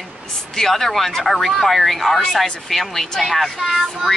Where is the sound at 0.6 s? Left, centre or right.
Centre.